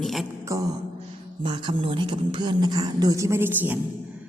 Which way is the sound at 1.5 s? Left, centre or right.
Centre.